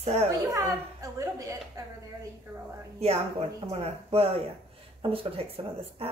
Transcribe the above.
So, well, you have a little bit over there that you can roll out. Yeah, I'm just going to take some of this out.